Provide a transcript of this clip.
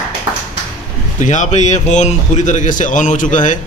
तो यहाँ पे ये फ़ोन पूरी तरीके से ऑन हो चुका है।